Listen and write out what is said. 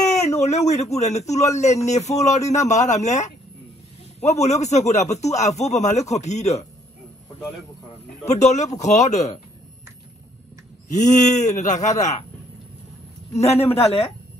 နိုလေဝေတကူတဲ့သူလောလေနေဖိုလောဒီနာမာရမ်လေဝဘလကစကိုဒါပတူအဖိုပမာလေခေါ်ဖီတဲ့ပဒေါ်လေပခေါ်တဲ့ဟီနတာခါတာနန်နေမတာလေ။